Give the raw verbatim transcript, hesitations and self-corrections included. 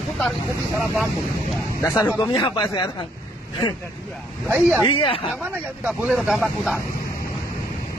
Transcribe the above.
Putar ikuti isyarat lampu. Dasar hukumnya apa sekarang? Lah iya. Iya. Yang mana yang tidak boleh roda empat putar?